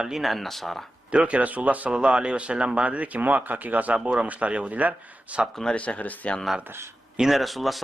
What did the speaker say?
En-Nasara. Diyor ki Resulullah sallallahu aleyhi ve sellem bana dedi ki muhakkak ki gazaba uğramışlar Yahudiler, sapkınlar ise Hristiyanlardır. Yine Resulullah